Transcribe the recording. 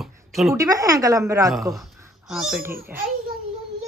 चलो। स्कूटी पे आए हैं कल हम रात को। हाँ फिर ठीक है।